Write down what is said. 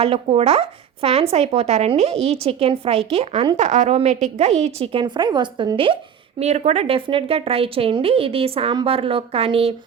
వాళ్ళు కూడా ఫ్యాన్స్ అయిపోతారండి ఈ చికెన్ ఫ్రైకి. అంత అరోమేటిక్గా ఈ చికెన్ ఫ్రై వస్తుంది. మీరు కూడా డెఫినెట్గా ట్రై చేయండి. ఇది సాంబార్లో కానీ